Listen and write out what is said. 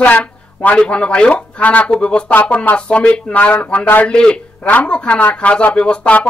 उहाँले भन्नुभयो, खानाको व्यवस्थापनमा समेत नारायण भण्डारीले राम्रो खाना खाजा व्यवस्थापन।